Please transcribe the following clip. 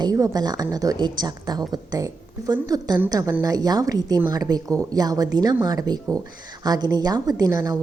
ದೈವ ಬಲ ಅನ್ನೋದು ಹೆಚ್ಚಾಗ್ತಾ ಹೋಗುತ್ತೆ. ಒಂದು ತಂತ್ರವನ್ನು ಯಾವ ರೀತಿ ಮಾಡಬೇಕು, ಯಾವ ದಿನ ಮಾಡಬೇಕು, ಹಾಗೆಯೇ ಯಾವ ದಿನ ನಾವು.